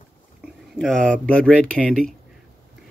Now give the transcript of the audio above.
Blood Red Candy.